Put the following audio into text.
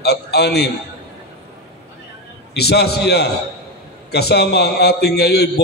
Isa siya kasama ang ating ngayon.